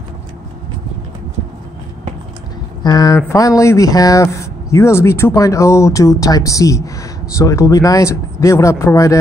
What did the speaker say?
And finally we have USB 2.0 to Type C. So it will be nice they would have provided.